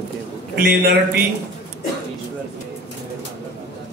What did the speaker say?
Planarity.